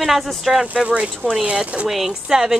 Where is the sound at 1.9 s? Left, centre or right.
Centre.